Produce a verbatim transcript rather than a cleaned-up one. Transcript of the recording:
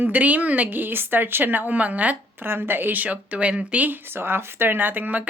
Dream, nag start siya na umangat from the age of twenty. So after nating mag